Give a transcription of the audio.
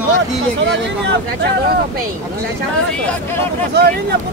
Aquí llegué. No sea chavoso, Pey. No sea chavoso. Pasó de línea.